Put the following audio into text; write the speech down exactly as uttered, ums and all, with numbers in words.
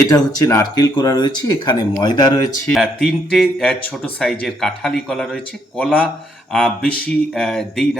এটা হচ্ছে নারকেল কোড়া রয়েছে, এখানে ময়দা রয়েছে, আহ, তিনটে আহ, ছোট সাইজের কাঁঠালি কলা রয়েছে। কলা আহ, বেশি আহ, দিই না।